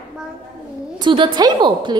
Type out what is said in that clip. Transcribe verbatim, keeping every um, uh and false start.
To the table, please.